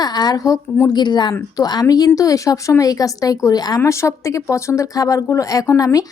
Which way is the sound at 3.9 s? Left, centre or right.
Left.